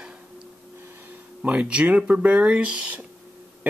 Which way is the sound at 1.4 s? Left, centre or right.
Centre.